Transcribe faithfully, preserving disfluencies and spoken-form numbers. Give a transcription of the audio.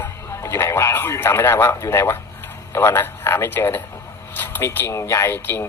อยู่ไหนวะจำไม่ได้ว่าอยู่ไหนวะเดี๋ยวก่อนนะหาไม่เจอเนี่ย มีกิ่งใหญ่กิ่ง